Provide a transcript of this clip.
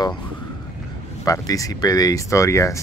Partícipe de historias.